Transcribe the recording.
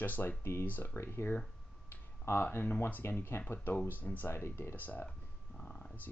Just like these right here. And once again, you can't put those inside a data set, as you